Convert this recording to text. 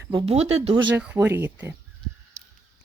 бо буде дуже хворіти.